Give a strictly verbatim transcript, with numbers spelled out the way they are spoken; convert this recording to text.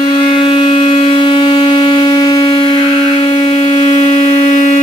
(no speech)